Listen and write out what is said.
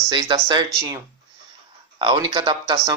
6 dá certinho. A única adaptação